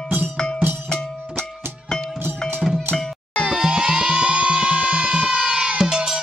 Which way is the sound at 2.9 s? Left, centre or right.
Right.